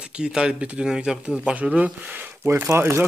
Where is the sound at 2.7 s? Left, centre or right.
Right.